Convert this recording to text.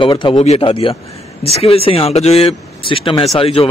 Cover था वो भी हटा दिया, जिसकी वजह से यहाँ का जो ये सिस्टम है, सारी जो।